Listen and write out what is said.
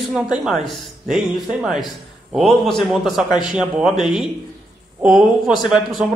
Isso não tem mais, nem isso tem mais. Ou você monta sua caixinha Bob aí, ou você vai pro som.